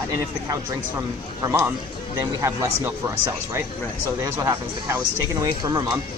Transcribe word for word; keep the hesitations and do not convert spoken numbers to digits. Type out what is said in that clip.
And if the cow drinks from her mom, then we have less milk for ourselves, right? Right. So here's what happens. The cow is taken away from her mom.